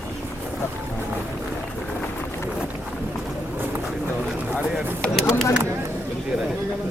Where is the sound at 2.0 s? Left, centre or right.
Left.